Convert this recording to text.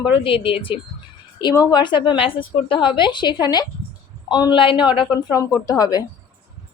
নাম্বারও দিয়ে দিয়েছি। ইমো হোয়াটসঅ্যাপে মেসেজ করতে হবে, সেখানে অনলাইনে অর্ডার কনফার্ম করতে হবে।